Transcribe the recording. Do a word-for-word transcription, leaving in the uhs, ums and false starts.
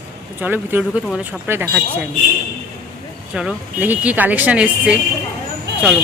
তো চলো, ভিতরে ঢুকে তোমাদের সবটাই দেখাচ্ছি আমি। চলো দেখি কি কালেকশন এসছে, চলো।